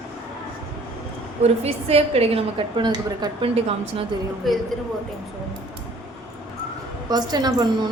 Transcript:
ஒரு fish shape கிடைக்கும். நம்ம கட் பண்ணதுக்கப்புறம் கட் பண்ணிட்டு காமிச்சுனா தெரியும். இப்போ இது திரும்ப ஒரு டைம் சொல்லுங்க. ஃபஸ்ட்டு என்ன பண்ணணும்?